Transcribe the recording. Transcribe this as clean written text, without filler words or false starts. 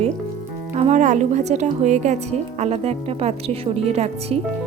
আমার আলু ভাজাটা হয়ে গেছে, আলাদা একটা পাত্রে সরিয়ে রাখছি।